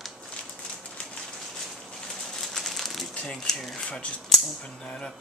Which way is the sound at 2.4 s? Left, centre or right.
Centre.